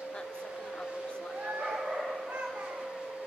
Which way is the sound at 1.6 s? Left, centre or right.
Centre.